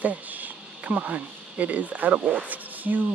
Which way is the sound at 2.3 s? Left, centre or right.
Right.